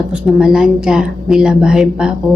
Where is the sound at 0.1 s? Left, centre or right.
Centre.